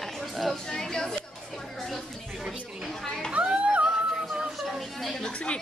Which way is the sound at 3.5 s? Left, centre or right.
Right.